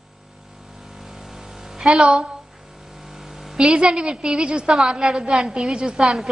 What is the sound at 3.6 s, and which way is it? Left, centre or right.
A woman's voice, centre.